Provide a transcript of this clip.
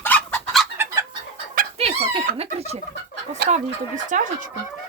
Тихо, тихо, не кричи. Поставлю тобі стяжечку.